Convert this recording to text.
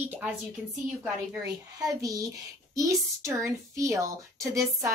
As you can see, you've got a very heavy Eastern feel to this.